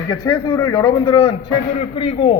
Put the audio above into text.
이게 채수를 여러분들은 채수를 끓이고.